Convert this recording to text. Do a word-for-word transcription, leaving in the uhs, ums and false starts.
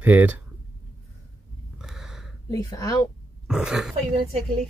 Appeared. Leaf it out. I thought you were going to take a leaf.